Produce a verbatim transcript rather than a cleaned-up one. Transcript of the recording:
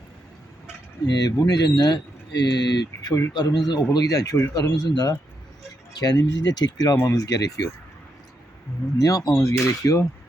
E, bu nedenle e, çocuklarımızın, okula giden çocuklarımızın da kendimizin de tedbir almamız gerekiyor. Ne yapmamız gerekiyor?